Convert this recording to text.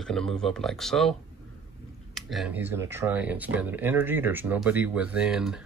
He's going to move up like so, and he's going to try and spend an energy. There's nobody within